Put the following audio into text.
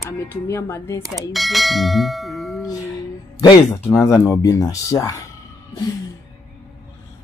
Ametumia madhe saizi. Guys, tunaanza na Obinna. Sha.